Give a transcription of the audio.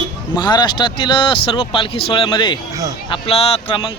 महाराष्ट्रातील सर्व पालखी सोहळ्यामध्ये आपला क्रमांक.